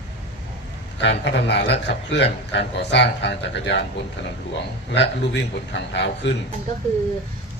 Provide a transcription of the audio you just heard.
การพัฒนาและขับเคลื่อนการก่อสร้างทางจักรยานบนถนนหลวง และลู่วิ่งบนทางเท้าขึ้น มันก็คือ